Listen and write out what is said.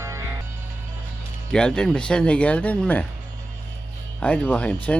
Geldin mi? Sen de geldin mi? Haydi bakayım sen.